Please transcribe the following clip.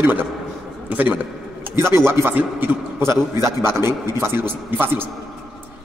Demand lan. Nou fè demand lan. Viza Pewou a pi fasil ki tout. Konsa tou, viza Kiba tanben, li pi fasil osi. Li fasil osi.